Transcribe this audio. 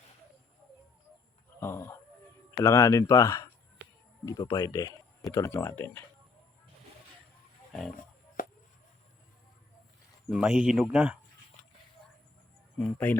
Oh. Alanganin pa. Hindi pa pwede. Ito lang natin. Ayan. Mahihinog na. Pahinog.